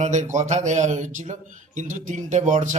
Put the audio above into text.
ওনাদের কথা দেওয়া হয়েছিল, কিন্তু তিনটে বর্ষা।